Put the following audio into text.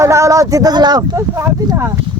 लाव लाव, तिथंच लाव.